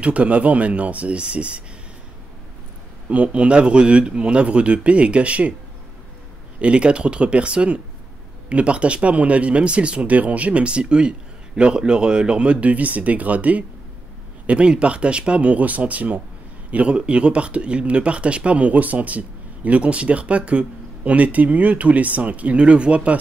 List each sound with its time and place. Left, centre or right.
0.0 s speech: right
3.1 s speech: centre
6.6 s speech: centre